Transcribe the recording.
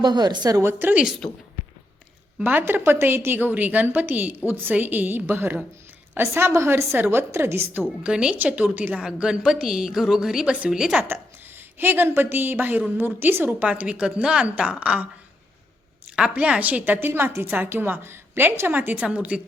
बहर सर्वत्र दिसतो. भाद्रपद येती गौरी गणपती उत्सवी येई बहर, असा बहर सर्वत्र दिसतो. गणेश चतुर्थीला गणपती घरोघरी बसविले जातात. हे गणपती बाहेरून मूर्ती स्वरूपात विकत न आणता आपल्या शेतातील मातीचा किंवा प्लॅन्टच्या मातीचा मूर्ती.